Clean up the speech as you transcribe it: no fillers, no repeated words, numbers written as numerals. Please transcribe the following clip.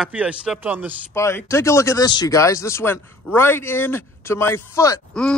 Happy I stepped on this spike. Take a look at this, you guys. This went right in to my foot.